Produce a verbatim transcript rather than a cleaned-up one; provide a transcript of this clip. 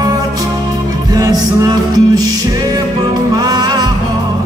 That's not the shape of my heart.